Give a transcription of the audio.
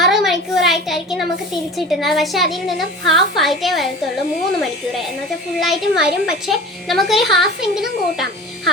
6 മണിക്കൂറായിട്ടായിരിക്കും നമുക്ക് തിരിച്ചു കിട്ടുന്നത്. പക്ഷേ അതിൽ നിന്ന് ഹാഫ് ആയിട്ടേ വരത്തുള്ളൂ, 3 മണിക്കൂർ. എന്ന് വെച്ചാൽ ഫുള്ളായിട്ടും വരും, പക്ഷേ നമുക്കൊരു ഹാഫ് എങ്കിലും കൂട്ടാം.